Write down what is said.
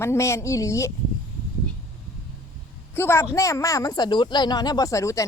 มันแม่นอีหลี คือว่าแนมมามันสะดุดเลยเนาะ แนมบ่สะดุดจั่ง